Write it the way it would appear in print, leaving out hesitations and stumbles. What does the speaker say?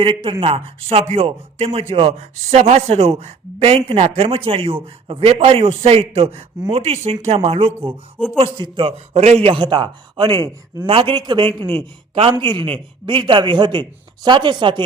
ડિરેક્ટરના સભ્યો તેમજ સભાસદો, બેંકના કર્મચારીઓ, વેપારીઓ સહિત મોટી સંખ્યામાં લોકો ઉપસ્થિત રહ્યા હતા અને નાગરિક બેંકની કામગીરીને બિરદાવી હતી. સાથે સાથે.